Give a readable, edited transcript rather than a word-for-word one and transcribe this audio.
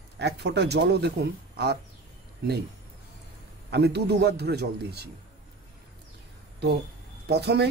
এক ফোঁটা জলও দেখুন আর নেই। আমি দুবার ধরে জল দিয়েছি। তো প্রথমে।